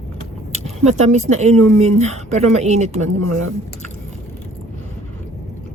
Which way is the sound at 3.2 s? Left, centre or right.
Right.